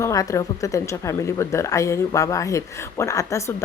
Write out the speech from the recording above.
मात्र फक्त त्यांच्या फॅमिलीबद्दल आई आणि बाबा आहेत, पण आतासुद्धा.